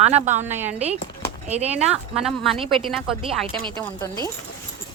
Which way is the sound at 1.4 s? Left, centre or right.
Centre.